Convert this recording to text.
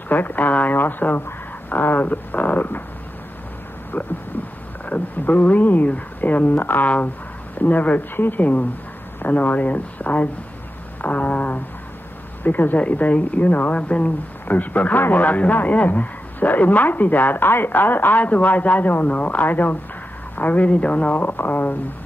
Respect, and I also believe in never cheating an audience. Because they have been They've spent their money. kind enough to, yes. So it might be that. Otherwise I don't know. I really don't know.